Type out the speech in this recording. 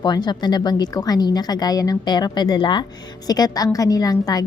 Pawn shop na nabanggit ko kanina kagaya ng Pera Padala. Sikat ang kanilang tag.